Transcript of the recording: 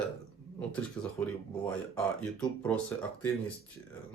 Ну, трішки захворів, буває. А YouTube просить активність.